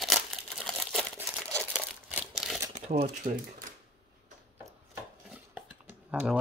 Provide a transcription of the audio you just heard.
Turtwig. Another.